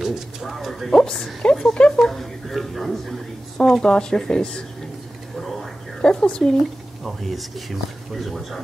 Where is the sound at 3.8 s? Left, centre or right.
Centre.